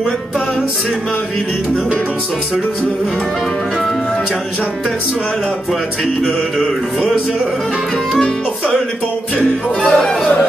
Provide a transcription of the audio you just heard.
Où est passée Marilyn, l'ensorceleuse? Tiens, j'aperçois la poitrine de l'ouvreuse. Au feu les pompiers!